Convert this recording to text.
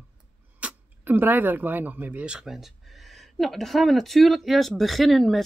Een breiwerk waar je nog mee bezig bent. Nou, dan gaan we natuurlijk eerst beginnen met